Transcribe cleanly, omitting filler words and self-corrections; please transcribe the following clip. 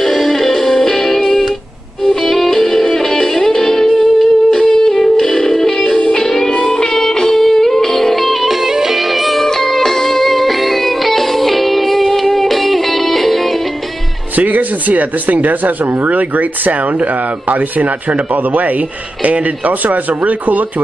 So you guys can see that this thing does have some really great sound, obviously not turned up all the way, and it also has a really cool look to